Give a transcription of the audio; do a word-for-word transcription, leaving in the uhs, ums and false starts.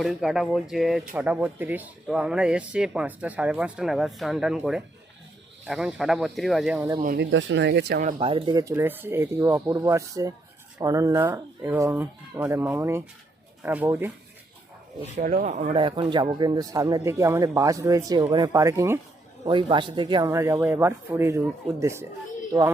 ঘড়ির কাঁটা বলছে ছটা বত্রিশ। তো আমরা এসছি পাঁচটা সাড়ে পাঁচটা নাগাদ স্নান টান করে। এখন ছটা বত্রিশ বাজে, আমাদের মন্দির দর্শন হয়ে গেছে, আমরা বাইরের দিকে চলে এসেছি। এইদিকে অপূর্ব আসছে, অনন্যা এবং আমাদের মামনি বৌদি। তো চলো আমরা এখন যাবো, কিন্তু সামনের দিকে আমাদের বাস রয়েছে ওখানে পার্কিংয়ে, ওই বাসে থেকে আমরা যাবো এবার পুরীর উদ্দেশ্যে। তো।